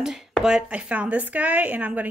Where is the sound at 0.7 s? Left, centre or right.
Right.